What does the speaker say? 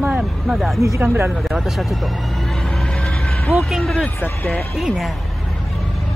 前まだ2時間ぐらいあるので、私はちょっと walking routes だっていいね。